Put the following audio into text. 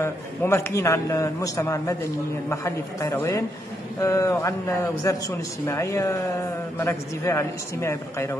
ممثلين عن المجتمع المدني المحلي في القيروان، وعن وزارة الشؤون الاجتماعية، مراكز الدفاع الاجتماعي بالقيروان.